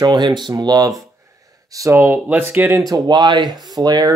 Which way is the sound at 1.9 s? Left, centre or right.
Right.